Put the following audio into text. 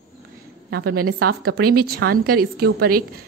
यहाँ पर मैंने साफ कपड़े में छान कर इसके ऊपर एक